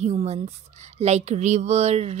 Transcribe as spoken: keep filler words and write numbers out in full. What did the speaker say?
Humans, like river.